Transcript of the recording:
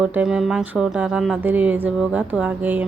টাইমে মাংসটা রান্না দেরি হয়ে যাবো গা, তো আগেই।